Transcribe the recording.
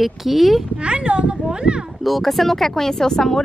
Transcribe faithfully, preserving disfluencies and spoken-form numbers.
Aqui. Ah, não, não vou não. Lucas, você não quer conhecer o samurai?